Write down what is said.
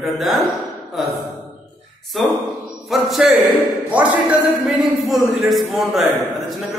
Than us. So for child, what she does it meaningful in its own right. అది చిన్న.